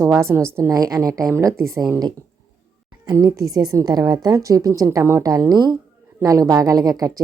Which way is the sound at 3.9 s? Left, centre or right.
Right.